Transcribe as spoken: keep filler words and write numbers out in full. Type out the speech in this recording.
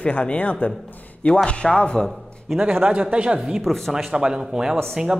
Ferramenta, eu achava, e na verdade eu até já vi profissionais trabalhando com ela sem.